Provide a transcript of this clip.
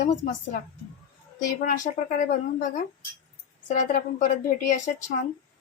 एकदमच मस्त लागतं. तुम्ही पण अशा प्रकारे बनवून बघा. चला तर आपण परत भेटूया अशा छान.